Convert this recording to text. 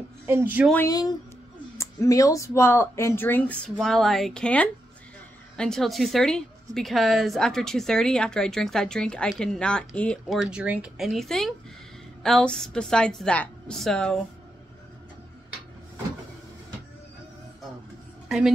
Enjoying meals and drinks while I can until 2:30, because after 2:30, after I drink that drink, I cannot eat or drink anything else besides that. So I'm